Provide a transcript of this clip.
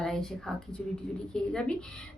এসে খাওয়া খিচুড়ি টিচুড়ি খেয়ে যাবি।